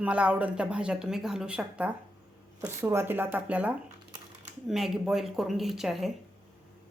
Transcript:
तुम्हाला आवडेल त्या भाज्या तुम्ही घालू शकता. तर सुरुवातीला आता आपल्याला मॅगी बॉईल करून घ्यायची आहे.